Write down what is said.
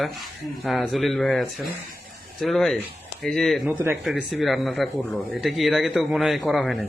জলিল ভাই আছেন। জলিল ভাই, এই যে নতুন একটা রেসিপি রান্নাটা করলো, এটা কি এর আগে তো মনে হয় করা হয় নাই?